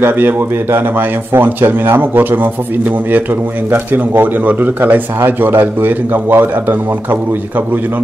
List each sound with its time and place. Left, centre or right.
0.0 s speech: right
3.7 s speech: right